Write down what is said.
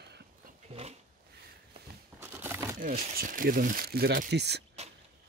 Okay. Jeszcze jeden gratis.